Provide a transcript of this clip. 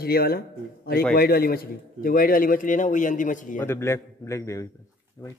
मछली वाला और एक वाइट वाली मछली, जो वाइट वाली मछली है ना वही अंधी मछली है। और ब्लैक ब्लैक भी है। वाइट।